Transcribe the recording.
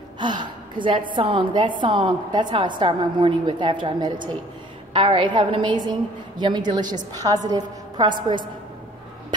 Because that song, that's how I start my morning with after I meditate. All right, have an amazing, yummy, delicious, positive, prosperous,